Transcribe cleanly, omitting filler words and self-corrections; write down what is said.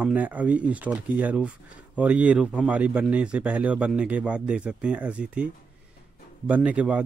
हमने अभी इंस्टॉल की है रूफ, और ये रूफ हमारी बनने से पहले और बनने के बाद देख सकते हैं ऐसी थी। बनने के बाद।